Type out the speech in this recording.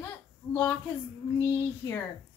Lock his knee here.